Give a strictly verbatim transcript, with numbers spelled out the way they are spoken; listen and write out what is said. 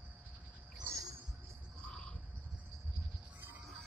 (no speech)